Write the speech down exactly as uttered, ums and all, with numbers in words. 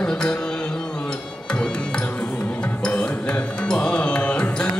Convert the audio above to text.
Ponnam ബാലപാഠൻ.